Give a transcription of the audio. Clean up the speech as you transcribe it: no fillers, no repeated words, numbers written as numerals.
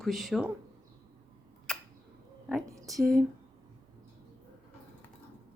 Kuşum. Anneciğim.